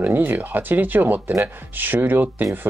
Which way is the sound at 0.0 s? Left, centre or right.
Right.